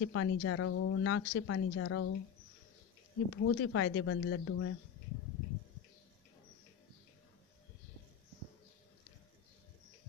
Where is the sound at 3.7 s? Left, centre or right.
Left.